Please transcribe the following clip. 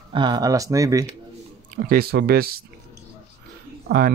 Alas 9. Okay, so best.